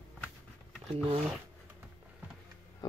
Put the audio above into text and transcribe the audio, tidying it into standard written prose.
And